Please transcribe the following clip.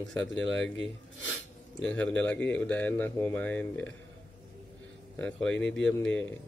Yang satunya lagi udah enak mau main dia. Nah, kalau ini diam nih.